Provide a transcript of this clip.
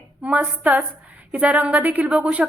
मस्तच. हिचा रंग देखील बघू शकता.